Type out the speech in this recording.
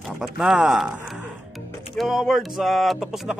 Apat na. Yo mga birds, tapos na.